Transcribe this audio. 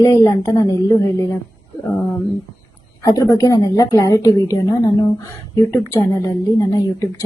ಇಲ್ಲ ಅಂತ ನಾನು ಎಲ್ಲೂ ಹೇಳಿಲ್ಲ. ಅದ್ರ ಬಗ್ಗೆ ನಾನೆಲ್ಲ ಕ್ಲಾರಿಟಿ ವಿಡಿಯೋನ ನಾನು ಯೂಟ್ಯೂಬ್ ಚಾನಲಲ್ಲಿ, ನನ್ನ ಯೂಟ್ಯೂಬ್.